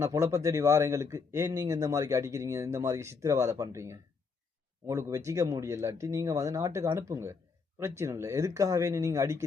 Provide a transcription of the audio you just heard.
பொழப்ப தேடி வார எங்களுக்கு ஏன் நீங்கள் இந்த மாதிரி அடிக்கிறீங்க, இந்த மாதிரி சித்திரவதை பண்ணுறீங்க? உங்களுக்கு வச்சிக்க முடியலாட்டி நீங்கள் வந்து நாட்டுக்கு அனுப்புங்க, பிரச்சனை இல்லை. எதுக்காக வேண்டி நீங்கள் அடிக்கிறீங்க?